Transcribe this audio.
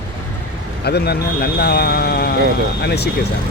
ಅದು ನನ್ನ ಅನಿಸಿಕೆ ಸರ್.